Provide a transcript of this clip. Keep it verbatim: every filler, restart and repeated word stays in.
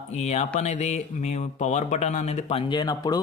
ఈ యాప్ అనేది మీ power button అనేది పనిచేయనప్పుడు.